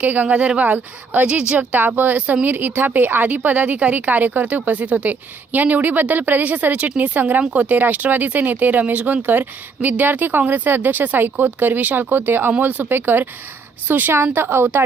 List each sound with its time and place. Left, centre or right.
0.0 s a woman's voice: right